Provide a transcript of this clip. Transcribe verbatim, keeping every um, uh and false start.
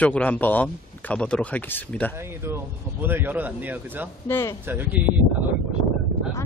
쪽으로 한번 가보도록 하겠습니다. 다행히도 문을 열어놨네요, 그죠? 네. 자, 여기 단옥이 멋있다.